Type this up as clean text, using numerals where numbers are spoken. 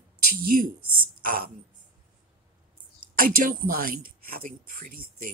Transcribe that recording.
to use. I don't mind having pretty things.